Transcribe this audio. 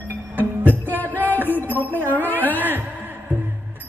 เจ็บเลย พี่ตบไม่เอา เอ้ย